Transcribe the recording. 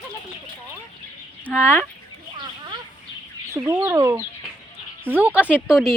Ha? Siguro. Zoo kasi to, di.